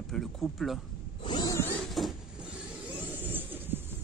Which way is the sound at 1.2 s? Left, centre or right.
Centre.